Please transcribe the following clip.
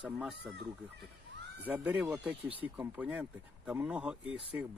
Маса других питань. Забери вот эти всі компоненти, та много із цих.